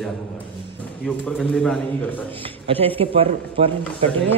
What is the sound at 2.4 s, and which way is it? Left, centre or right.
Speech, centre.